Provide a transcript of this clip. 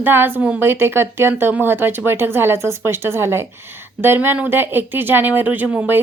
आज मुंबईत एक अत्यंत महत्त्वाची बैठक झाल्याचं स्पष्ट झालंय. दरम्यान उद्या 31 जानेवारी रोजी मुंबई.